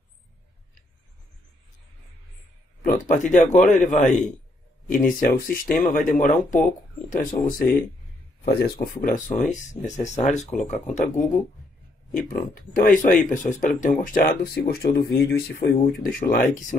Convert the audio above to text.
Pronto, a partir de agora ele vai iniciar o sistema, vai demorar um pouco, então é só você fazer as configurações necessárias, colocar a conta Google e pronto. Então é isso aí, pessoal, espero que tenham gostado. Se gostou do vídeo e se foi útil, deixa o like. Se